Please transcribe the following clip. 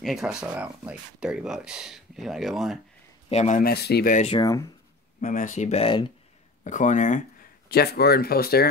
It costs about like 30 bucks if you want to get one. Yeah, my messy bedroom, my messy bed, my corner, Jeff Gordon poster.